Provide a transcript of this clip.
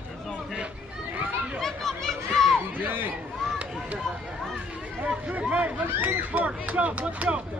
Hey, let's finish hard. Shove, let's go.